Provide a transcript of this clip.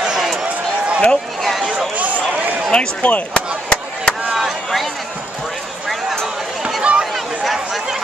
Nope. Nice play.